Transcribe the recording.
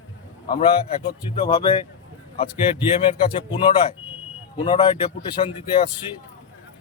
আমরা একত্রিতভাবে আজকে ডিএম এর কাছে পুনরায় ডেপুটেশন দিতে আসছি।